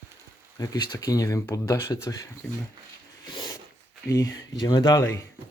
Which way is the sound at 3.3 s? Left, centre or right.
Left.